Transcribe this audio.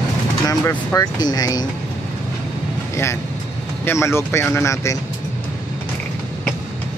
Number 49. Ayan. Yan, maluwag pa yung ano natin.